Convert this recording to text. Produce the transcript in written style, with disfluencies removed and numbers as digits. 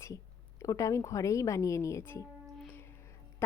ওটা আমি ঘরেই বানিয়ে নিয়েছি।